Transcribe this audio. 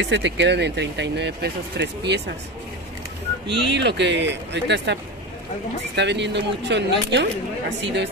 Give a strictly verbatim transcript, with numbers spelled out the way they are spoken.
Este te quedan en treinta y nueve pesos tres piezas. Y lo que ahorita está, se está vendiendo mucho niño ha sido